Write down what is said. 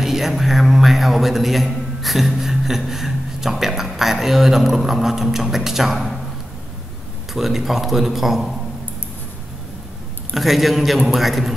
EM ហាមម៉ែឲ្យវេទនាចង់ពាក់បាក់ប៉ែតអីអើយដល់គ្រប់ម្ដងម្ដងខ្ញុំចង់ដាច់ខ្យល់ធ្វើនេះផងធ្វើនោះផង។ OK យើងមកមើល item។